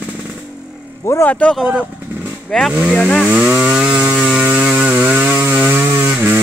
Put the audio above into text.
Buru atuh kaburu. Beak videona.